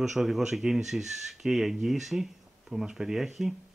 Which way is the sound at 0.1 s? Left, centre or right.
Centre.